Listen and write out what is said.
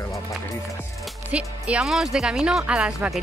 Las Vaquerizas. Sí, y vamos de camino a las Vaquerizas.